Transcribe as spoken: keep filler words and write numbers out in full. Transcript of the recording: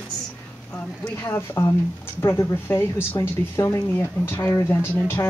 Um, we have um, Brother Rafay, who's going to be filming the entire event and entire.